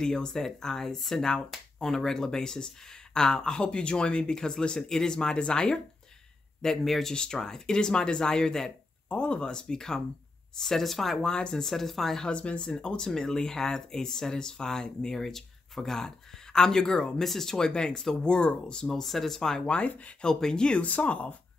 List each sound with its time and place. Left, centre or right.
0.0 s speech: centre
6.6 s speech: centre
9.1 s speech: left
10.6 s speech: centre
11.2 s speech: centre
11.6 s speech: centre
12.2 s speech: left
18.9 s speech: centre
19.6 s speech: left
20.2 s speech: centre
20.8 s speech: left